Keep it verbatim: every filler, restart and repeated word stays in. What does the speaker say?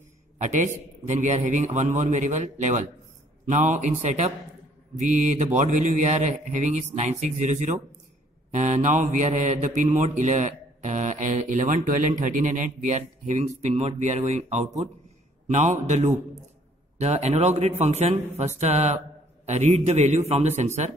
attached. Then we are having one more variable level. Now in setup, we the baud value we are having is nine six zero zero. Uh, now we are uh, the pin mode uh, eleven, twelve and thirteen and eight. We are having pin mode, we are going output. Now the loop, the analog read function first uh, read the value from the sensor.